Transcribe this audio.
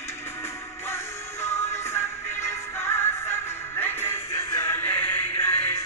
Cuando los ángeles pasan, la iglesia se alegra.